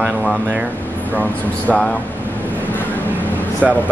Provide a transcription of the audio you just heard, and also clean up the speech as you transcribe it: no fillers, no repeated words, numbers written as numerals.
Vinyl on there, throwing some style. Saddle.